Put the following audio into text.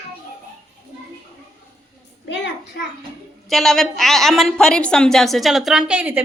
બે લખ્યા. ચલો, હવે આ મને ફરી સમજાવશે. ચલો, ત્રણ કઈ રીતે?